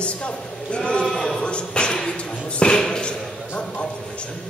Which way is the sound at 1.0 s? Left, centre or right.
Centre.